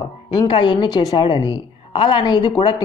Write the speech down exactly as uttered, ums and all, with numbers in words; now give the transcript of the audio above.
ఇంకా ఎన్ని చేశాడని. అలానే ఇది కూడా.